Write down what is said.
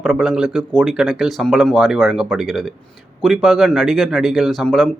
பிரபலங்களுக்கு கோடிக்கணக்கில் சம்பளம் வாரி வழங்கப்படுகிறது. குறிப்பாக நடிகர் நடிகைகளின் சம்பளம்.